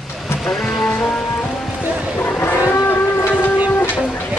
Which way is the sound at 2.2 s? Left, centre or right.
Left.